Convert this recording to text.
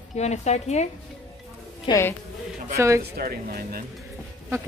You want to start here? Okay. Come back to the starting line then. Okay.